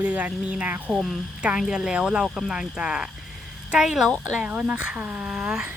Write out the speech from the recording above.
เดือนมีนาคมกลางเดือนแล้วเรากำลังจะ ใกล้โละแล้วนะคะ